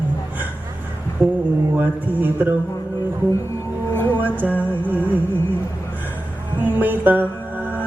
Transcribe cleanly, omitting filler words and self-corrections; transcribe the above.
ปวดที่ตรงหัวใจ ไม่ตา